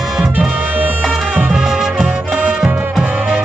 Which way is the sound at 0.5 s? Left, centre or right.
Right.